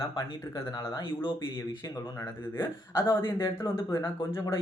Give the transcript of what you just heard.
பண்ணிட்டு இருக்கிறதுனால தான் இவ்வளோ பெரிய விஷயங்களும் நடக்குது. அதாவது இந்த இடத்துல வந்து பார்த்தீங்கன்னா கொஞ்சம் கூட.